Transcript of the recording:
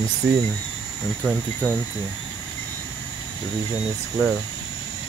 Seen in 2020. The vision is clear.